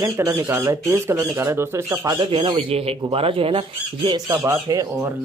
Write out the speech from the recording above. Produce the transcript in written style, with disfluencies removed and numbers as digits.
Colour निकाल रहा है, तेज़ कलर निकाल रहा है दोस्तों। इसका फादर जो है ना वो ये है, गुब्बारा जो है ना ये इसका बाप है। और।